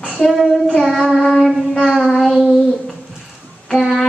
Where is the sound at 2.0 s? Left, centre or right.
Centre.